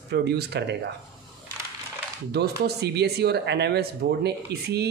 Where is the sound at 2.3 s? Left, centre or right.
Right.